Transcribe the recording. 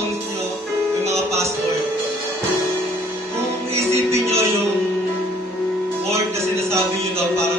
Nyo, may mga password. Kung isipin nyo yung word na sinasabi nyo daw para